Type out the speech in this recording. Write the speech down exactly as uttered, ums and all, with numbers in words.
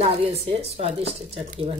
नारियल से स्वादिष्ट चटनी बना।